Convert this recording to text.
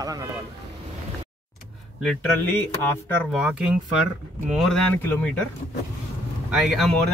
అలా నడవాలి. Literally after walking for more than kilometer, I more.